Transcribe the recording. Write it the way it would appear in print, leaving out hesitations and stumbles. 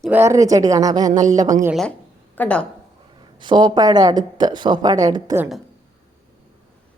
വേറൊരു ചെടി കാണാം, നല്ല ഭംഗിയുള്ള, കണ്ടോ? സോഫയുടെ അടുത്ത് കണ്ടോ?